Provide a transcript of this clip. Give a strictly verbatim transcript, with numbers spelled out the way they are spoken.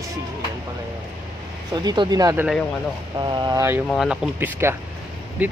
C. Yan pala yun. So dito dinadala yung ano, uh, yung mga nakumpiska. Dito.